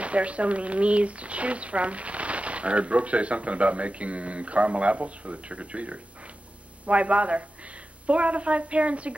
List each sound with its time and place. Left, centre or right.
0.0 s speech: right